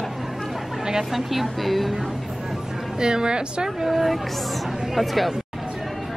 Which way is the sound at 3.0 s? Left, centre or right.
Right.